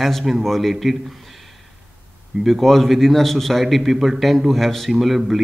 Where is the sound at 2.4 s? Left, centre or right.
Centre.